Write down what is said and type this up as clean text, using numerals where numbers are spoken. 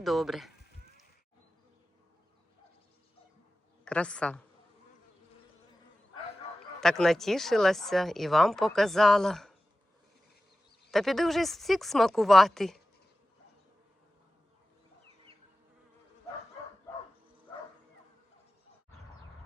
Добре. Краса. Так натішилася і вам показала. Та піду вже сік смакувати.